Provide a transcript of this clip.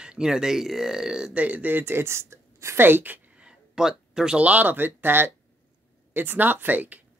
You know, it's fake, but there's a lot of it that it's not fake.